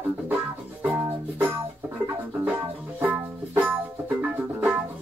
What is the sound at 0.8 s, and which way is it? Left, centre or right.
Music, right.